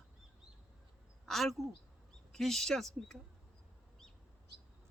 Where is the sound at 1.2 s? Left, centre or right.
Centre.